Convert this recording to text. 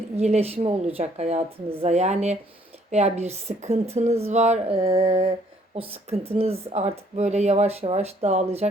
İyileşme olacak hayatınızda. Yani veya bir sıkıntınız var. O sıkıntınız artık böyle yavaş yavaş dağılacak.